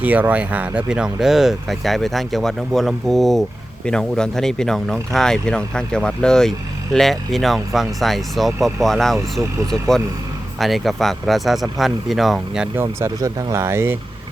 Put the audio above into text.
ที่ 105 เด้อพี่น้องเด้อ กระจายไปทางจังหวัดหนองบัวลำภู พี่น้องอุดรธานี พี่น้องหนองคาย พี่น้องทางจังหวัดเลย และพี่น้องฝั่งซ้าย สปป.ลาว สู่ผู้สู่คน อันนี้ก็ฝากประชาสัมพันธ์พี่น้องญาติโยมสาธุชนทั้งหลาย